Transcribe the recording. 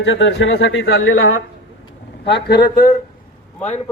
दर्शनासाठी चाललेला आहात. हा खरं तर मायन.